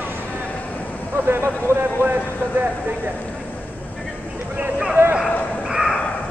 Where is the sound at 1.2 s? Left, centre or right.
Right.